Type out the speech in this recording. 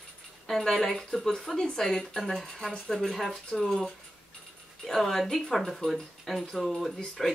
And I like to put food inside it, and the hamster will have to dig for the food and to destroy.